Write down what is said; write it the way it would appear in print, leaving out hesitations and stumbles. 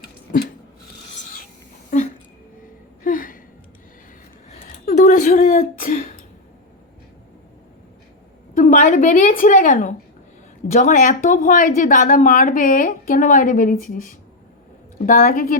দূরে সরে যাচ্ছে। তুমি বাইরে বেরিয়েছিলে কেন? যখন এত ভয় যে দাদা মারবে, কেন বাইরে বেরিয়েছিলিস? দাদাকে কি?